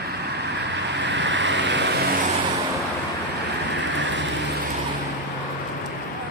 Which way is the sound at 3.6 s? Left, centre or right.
Right.